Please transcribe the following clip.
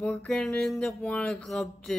Working in the Wanna Club.